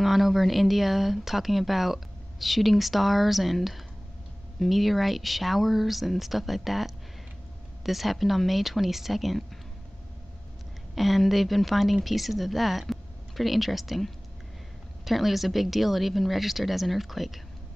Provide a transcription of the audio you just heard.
On over in India, talking about shooting stars and meteorite showers and stuff like that. This happened on May 22nd. And they've been finding pieces of that. Pretty interesting. Apparently it was a big deal. It even registered as an earthquake.